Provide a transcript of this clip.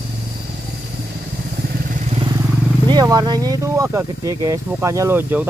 Ini ya warnanya itu agak gede guys, mukanya lonjong.